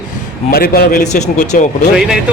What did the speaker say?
Marripalem railway స్టేషన్కి వచ్చాము. ఇప్పుడు ట్రైన్ అయితే.